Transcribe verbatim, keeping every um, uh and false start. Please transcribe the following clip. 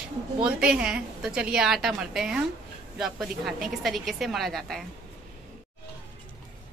बोलते हैं। तो चलिए आटा मरते हैं हम, जो आपको दिखाते हैं किस तरीके से मरा जाता है।